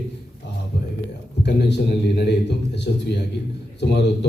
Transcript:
ಕನ್ವೆನ್ಷನಲ್ಲಿ ನಡೆಯಿತು ಯಶಸ್ವಿಯಾಗಿ. ಸುಮಾರು.